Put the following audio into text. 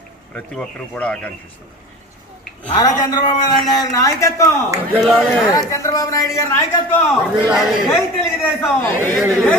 ప్రతి ఒక్కరూ కూడా ఆకాంక్షిస్తున్నారు. నారా చంద్రబాబు నాయుడు గారి నాయకత్వం, నారా చంద్రబాబు నాయుడు గారి నాయకత్వం, జై తెలుగుదేశం.